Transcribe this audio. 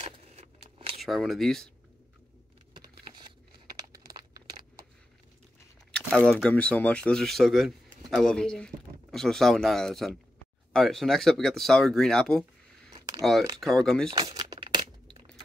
Let's try one of these. I love gummies so much. Those are so good. I love them. So solid 9 out of 10. Alright, so next up we got the sour green apple. It's Karo gummies.